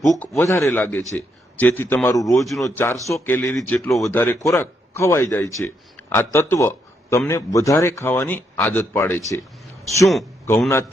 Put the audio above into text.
ભૂખ વધારે લાગે છે, જેથી તમારું રોજનો 400 કેલેરી જેટલો વધારે ખોરાક ખવાઈ જાય છે. આ તત્વ તમને વધારે ખાવાની આદત પાડે છે. શું ઘઉંના